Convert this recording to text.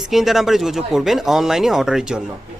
Screen নাম্বারে যোগাযোগ করবেন অনলাইনে অর্ডারের জন্য।